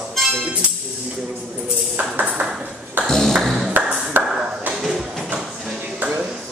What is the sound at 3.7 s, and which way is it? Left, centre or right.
Ping, right.